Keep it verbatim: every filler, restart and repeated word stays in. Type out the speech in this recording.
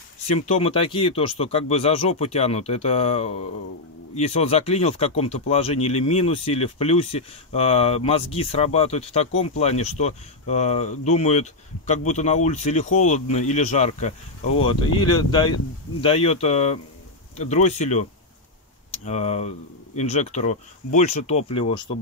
Симптомы такие, то что как бы за жопу тянут. Это если он заклинил в каком-то положении, или минусе, или в плюсе, мозги срабатывают в таком плане, что думают, как будто на улице или холодно, или жарко. Вот. Или дает дросселю, инжектору больше топлива, чтобы